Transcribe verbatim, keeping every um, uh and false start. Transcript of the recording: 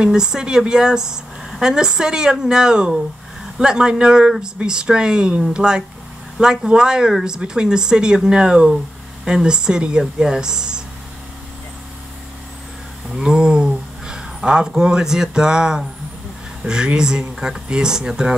The city of yes and the city of no. Let my nerves be strained like, like wires between the city of no and the city of yes. Ну, а в городе «да» жизнь как песня.